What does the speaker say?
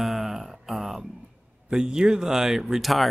The year that I retired.